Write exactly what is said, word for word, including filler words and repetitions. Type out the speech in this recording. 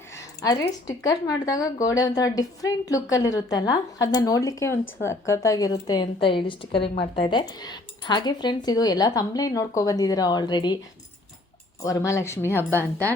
ಆದರೆ ಸ್ಟಿಕ್ಕರ್ ಮಾಡಿದಾಗ ಗೋಡೆ ಒಂಥರ ಡಿಫ್ರೆಂಟ್ ಲುಕ್ಕಲ್ಲಿರುತ್ತಲ್ಲ, ಅದನ್ನ ನೋಡಲಿಕ್ಕೆ ಒಂದು ಸಖತ್ತಾಗಿರುತ್ತೆ ಅಂತ ಹೇಳಿ ಸ್ಟಿಕ್ಕರಿಂಗ್ ಮಾಡ್ತಾಯಿದ್ದೆ. ಹಾಗೆ ಫ್ರೆಂಡ್ಸ್, ಇದು ಎಲ್ಲ ತಮ್ಲೈನ್ ನೋಡ್ಕೊ ಬಂದಿದ್ದೀರಾ ಆಲ್ರೆಡಿ, ವರಮಹಾಲಕ್ಷ್ಮಿ ಹಬ್ಬ ಅಂತ.